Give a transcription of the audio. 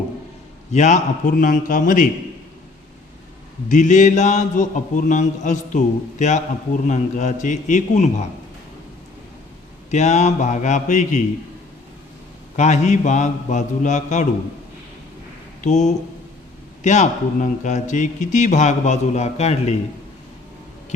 या अपूर्णांकामध्ये दिलेला जो अपूर्णांक असतो त्या अपूर्णांकाचे एकूण भाग, त्या भागापैकी काही भाग बाजूला काढून तो त्या अपूर्णांकाचे किती भाग बाजूला काढले.